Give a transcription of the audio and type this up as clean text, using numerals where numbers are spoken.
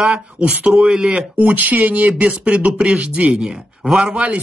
устроили учение без предупреждения. Ворвались.